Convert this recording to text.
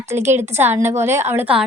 ലേക്ക് എടുത്ത് ചാടുന്ന പോലെ അവൾ കാണും.